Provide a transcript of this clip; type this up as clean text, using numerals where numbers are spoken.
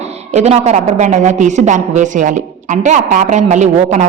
ఏదైనా ఒక rubber band అయినా తీసి దానికి వేసేయాలి. అంటే ఆ పేపర్ అనేది మళ్ళీ ఓపెన్.